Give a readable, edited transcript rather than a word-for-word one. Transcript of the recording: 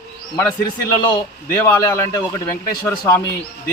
మన సిరిసిల్లలో దేవాలయాలంటే ఒకటి వెంకటేశ్వర స్వామి.